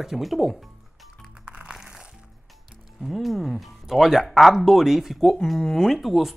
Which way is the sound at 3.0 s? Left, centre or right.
Centre.